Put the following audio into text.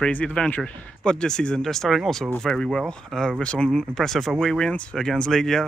Crazy adventure. But this season they're starting also very well, with some impressive away wins against Legia,